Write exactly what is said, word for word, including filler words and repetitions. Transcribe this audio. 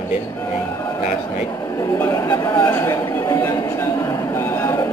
Din ay last night. Parang napakaswerte ko bilang isang ah,